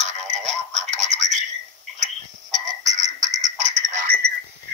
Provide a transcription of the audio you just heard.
Un endroit, un point précis, où, quoi qu'il arrive,